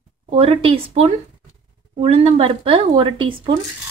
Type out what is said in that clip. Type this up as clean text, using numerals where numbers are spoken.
1 teaspoon உளுந்தம்பருப்பு, 1 teaspoon.